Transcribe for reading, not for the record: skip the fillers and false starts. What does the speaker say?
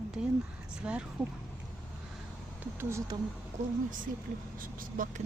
Один зверху. Тут теж там корму сиплю, щоб собаки.